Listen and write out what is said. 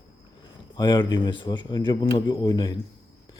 Ayar düğmesi var. Önce bununla bir oynayın.